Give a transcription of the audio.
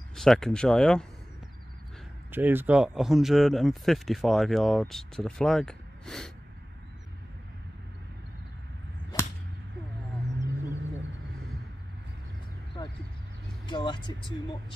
Second shot here. Jay's got 155 yards to the flag. Tried to go at it too much.